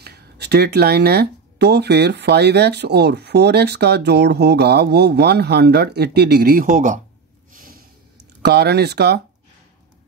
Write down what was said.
Straight line है, तो फिर 5x और 4x का जोड़ होगा वो 180 डिग्री होगा। कारण इसका,